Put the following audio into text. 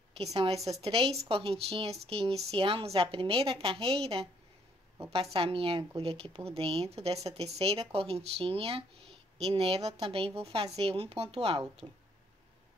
Que são essas três correntinhas que iniciamos a primeira carreira. Vou passar minha agulha aqui por dentro dessa terceira correntinha e nela também vou fazer um ponto alto.